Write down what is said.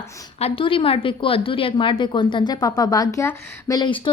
ಅದ್ಧೂರಿ ಮಾಡಬೇಕು, ಅದ್ಧೂರಿಯಾಗಿ ಮಾಡಬೇಕು ಅಂತಂದರೆ ಪಾಪ ಭಾಗ್ಯ ಮೇಲೆ ಇಷ್ಟೊಂದು.